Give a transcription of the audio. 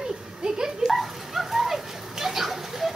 They get.